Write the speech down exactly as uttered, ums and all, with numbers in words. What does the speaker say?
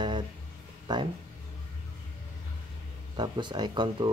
Time. Tapos icon to.